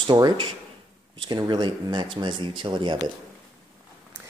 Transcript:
Storage, which is going to really maximize the utility of it.